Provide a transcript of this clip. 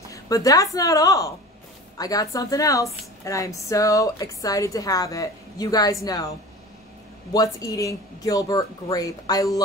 But that's not all. I got something else, and I am so excited to have it. You guys know What's Eating Gilbert Grape. I